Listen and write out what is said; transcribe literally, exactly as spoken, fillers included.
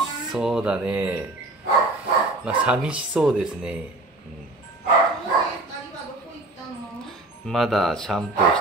そうだね。まあ、寂しそうですね。うん、まだシャンプー。